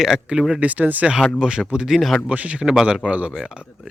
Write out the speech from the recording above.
1 kilometre ডিস্টেন্সে হাট বসে, প্রতিদিন হাট বসে, সেখানে বাজার করা যাবে।